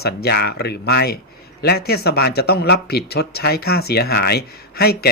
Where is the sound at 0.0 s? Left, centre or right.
Left.